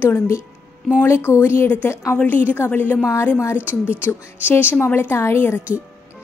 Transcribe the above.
തുളുമ്പി. മോളെ കോരിയെടുത്ത് അവളുടെ ഇരു കവളിലും മാറി മാറി ചുംബിച്ചു. ശേഷം അവളെ താഴെ ഇറക്കി.